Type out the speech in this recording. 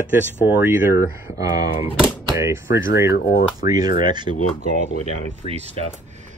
This for either a refrigerator or a freezer. It actually will go all the way down and freeze stuff.